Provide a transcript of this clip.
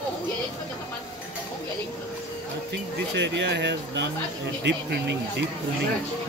I think this area has done a deep pruning.